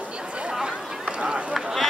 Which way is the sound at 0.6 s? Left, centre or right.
Right.